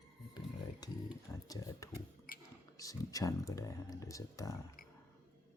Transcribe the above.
เป็นอะไรที่อาจจะถูก sanction ก็ได้ฮะเดอะสตาร์